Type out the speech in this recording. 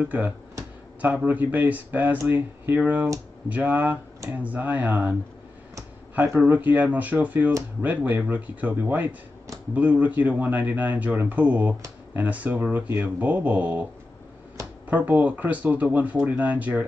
Luka. Top rookie base, Basley, Hero, Ja, and Zion. Hyper rookie Admiral Schofield, Red Wave rookie Coby White, blue rookie to 199 Jordan Poole, and a silver rookie of Bobo. Purple crystals to 149 Jared.